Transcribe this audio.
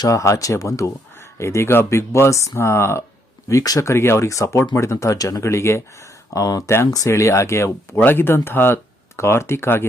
ಆಚೆ ಬಂದು ಇದೀಗ ಬಿಗ್ ಬಾಸ್ನ ವೀಕ್ಷಕರಿಗೆ, ಅವರಿಗೆ ಸಪೋರ್ಟ್ ಮಾಡಿದಂತಹ ಜನಗಳಿಗೆ thanks ಹೇಳಿ, ಹಾಗೆ ಒಳಗಿದ್ದಂತಹ ಕಾರ್ತಿಕ್ ಹಾಗೆ.